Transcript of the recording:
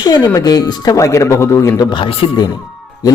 ವಿಷಯ ನಿಮಗೆ ಇಷ್ಟವಾಗಿರಬಹುದು ಎಂದು ಭಾವಿಸಿದ್ದೇನೆ.